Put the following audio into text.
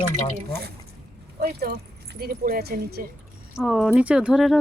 ওই তো দিদি পড়ে আছে নিচে। ও নিচে ধরে।